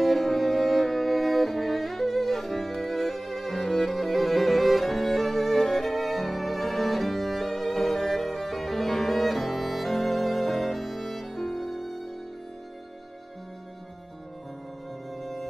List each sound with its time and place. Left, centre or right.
0.0 s music: centre